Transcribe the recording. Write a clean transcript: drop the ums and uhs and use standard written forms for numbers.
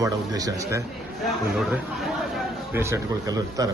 ಮಾಡೋ ಉದ್ದೇಶ ಅಷ್ಟೇ. ಇಲ್ಲಿ ನೋಡ್ರಿ, ಪೇಷಂಟ್ಗಳು ಕೆಲವರು ಇರ್ತಾರೆ.